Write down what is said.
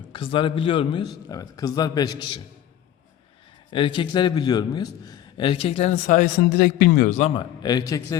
Kızları biliyor muyuz? Evet, kızlar 5 kişi. Erkekleri biliyor muyuz? Erkeklerin sayısını direkt bilmiyoruz ama erkekler